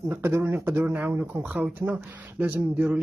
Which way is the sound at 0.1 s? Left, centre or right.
Right.